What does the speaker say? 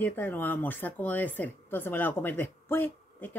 No va a almorzar como debe ser. Entonces me la voy a comer después de que